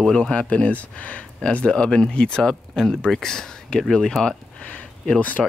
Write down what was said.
What'll happen is, as the oven heats up and the bricks get really hot, it'll start